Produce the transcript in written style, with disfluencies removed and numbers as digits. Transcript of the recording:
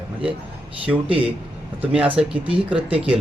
म्हणजे शेवटी तुम्ही असं कितीही कृत्य केलं.